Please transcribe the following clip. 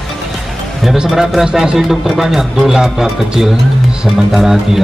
Ya, sementara prestasi induk terbanyak di lapak kecil, sementara di